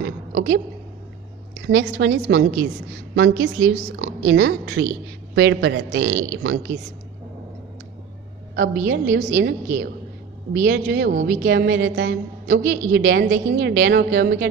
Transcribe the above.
Okay, next one is monkeys. Monkeys lives in a tree, पेड़ पर रहते हैं ये monkeys. A bear lives in a cave, bear जो है वो भी केव में रहता है। ओके, ये डैन देखेंगे, डैन और केव में क्या